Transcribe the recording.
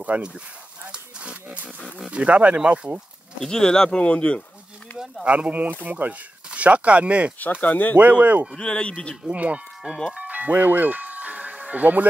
Ukadi ne difu. Ikadi payi ne mafu. Idi ilela après ngondo inga? Anu bu muntu mukaji. Chaque année. Chaque année. Bwewe eu. Udi ulela ibidi. Umue. Umue. Bwewe eu. Uvua mulela.